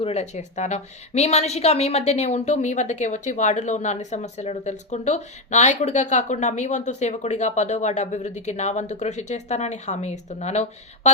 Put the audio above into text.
చేస్తాను. మీ మనిషిగా మీ మధ్యనే ఉంటూ మీ వద్దకే వచ్చి వార్డులో ఉన్న అన్ని సమస్యలను తెలుసుకుంటూ నాయకుడిగా కాకుండా మీ వంతు సేవకుడిగా 10వ వార్డు అభివృద్ధికి నా వంతు కృషి చేస్తానని హామీ ఇస్తున్నాను.